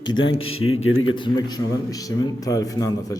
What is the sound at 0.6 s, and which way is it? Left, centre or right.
Speech, left.